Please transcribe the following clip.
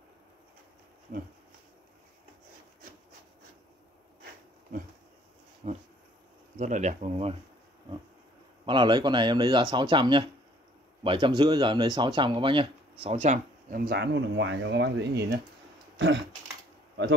Rất là đẹp luôn các bác. Bác nào lấy con này em lấy giá 600 nhá. 750 giờ em lấy 600 các bác nhé. 600 em dán luôn ở ngoài cho các bác dễ nhìn nhé. Vậy thôi.